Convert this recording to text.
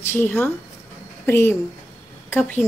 जी हाँ, प्रेम कभी।